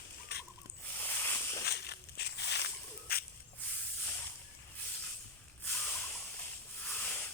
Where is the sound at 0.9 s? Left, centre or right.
Left.